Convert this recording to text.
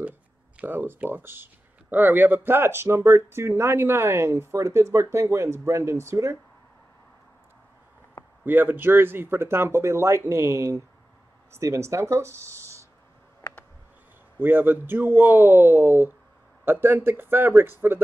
The Dallas box. All right, we have a patch number 299 for the Pittsburgh Penguins, Brandon Sutter. We have a jersey for the Tampa Bay Lightning, Steven Stamkos. We have a dual authentic fabrics for the